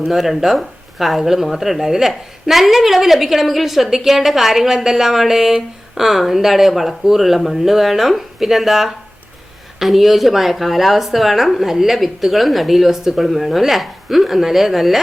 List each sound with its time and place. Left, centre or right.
0.1 s speech: centre